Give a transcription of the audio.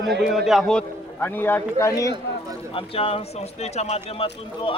मुंबईमध्ये आहोत आणि या ठिकाणी आमच्या संस्थेच्या माध्यमातून जो.